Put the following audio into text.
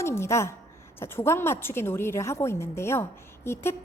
입니다. 자, 조각 맞추기 놀이를 하고 있는데요. 이 탭.